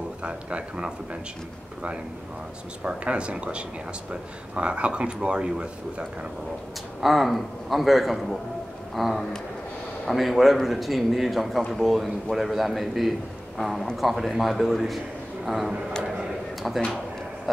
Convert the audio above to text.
With that guy coming off the bench and providing some spark. Kind of the same question he asked, but how comfortable are you with that kind of a role? I'm very comfortable. I mean, whatever the team needs, I'm comfortable in whatever that may be. I'm confident in my abilities. I think.